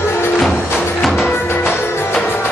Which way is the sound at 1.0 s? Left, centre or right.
Centre.